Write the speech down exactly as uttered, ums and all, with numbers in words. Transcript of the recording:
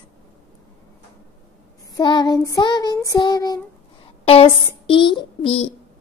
Seven seven seven S E V.